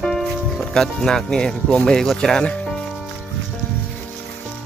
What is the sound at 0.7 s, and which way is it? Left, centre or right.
Speech, centre.